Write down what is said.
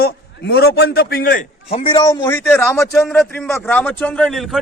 Moropant Pingale, Hambirrao Mohite, Ramchandra Trimbak, Ramchandra Nilkanth.